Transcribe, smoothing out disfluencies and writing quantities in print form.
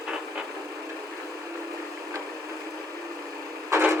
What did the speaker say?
(no speech)